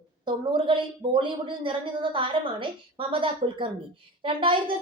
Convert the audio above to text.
90കളിൽ ബോളിവുഡിൽ നിറഞ്ഞു നിന്ന താരമാണ് മമത കുൽക്കർണി. 2000.